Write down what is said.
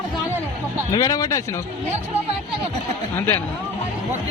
నువ్వెడ కొట్టేసినావు? అంతేనా?